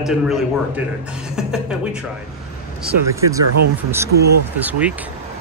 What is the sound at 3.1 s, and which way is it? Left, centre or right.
Speech, centre.